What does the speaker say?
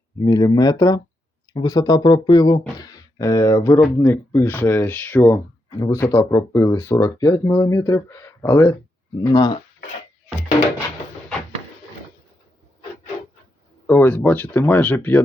мм висота пропилу. Виробник пише, що висота пропилу 45 мм, але на ось, бачите, майже